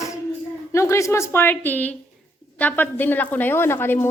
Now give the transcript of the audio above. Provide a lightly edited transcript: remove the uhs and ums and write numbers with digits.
Nung Christmas party, dapat dinala ko na yon, nakalimutan.